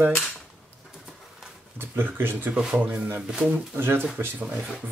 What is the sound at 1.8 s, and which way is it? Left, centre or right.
Speech, right.